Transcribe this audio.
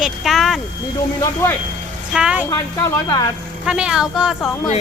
7ก้าน มีดุมมีน็อตด้วย ใช่ 2,900 บาท ถ้าไม่เอาก็